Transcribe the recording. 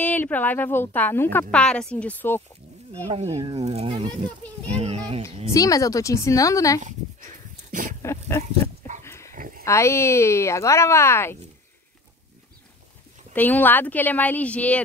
Ele pra lá e vai voltar. Nunca para assim de soco. Sim, mas eu tô te ensinando, né? Aí, agora vai. Tem um lado que ele é mais ligeiro.